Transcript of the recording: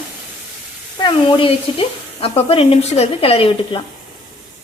இப்போ நம்ம மூடி வச்சுட்டு அப்பப்போ 2 நிமிஷத்துக்கு கிளறி விட்டுக்கலாம்.